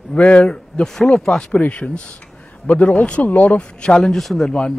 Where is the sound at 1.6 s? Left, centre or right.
Left.